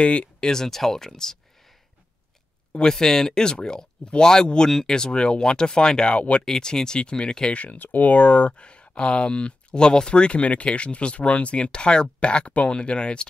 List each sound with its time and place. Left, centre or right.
0.0 s speech: left
0.4 s speech: centre
2.9 s speech: centre
7.5 s speech: left